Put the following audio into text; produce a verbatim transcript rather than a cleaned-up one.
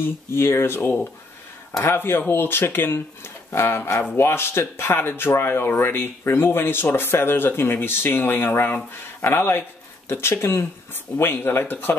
Years old. I have here a whole chicken. Um, I've washed it, patted dry already. Remove any sort of feathers that you may be seeing laying around. And I like the chicken wings. I like to cut